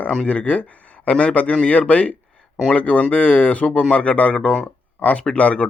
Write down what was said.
அமைஞ்சிருக்கு. அதுமாதிரி பார்த்தீங்கன்னா நியர்பை உங்களுக்கு வந்து சூப்பர் மார்க்கெட்டாக இருக்கட்டும், ஹாஸ்பிட்டலாக இருக்கட்டும்.